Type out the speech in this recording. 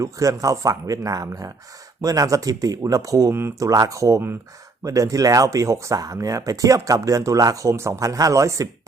ยุเคลื่อนเข้าฝั่งเวียดนามนะฮะเมื่อนำสถิติอุณหภูมิตุลาคม เมื่อเดือนที่แล้วปี 63 เนี่ยไปเทียบกับเดือนตุลาคม